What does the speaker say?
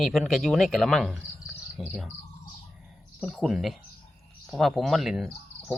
นี่เพิ่นก็อยู่ในกะละมัง นี่พี่น้อง เพิ่นคุ้นเด้ เพราะว่าผมมาเล่น ผ